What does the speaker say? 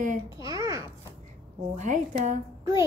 Cat. وهيدا.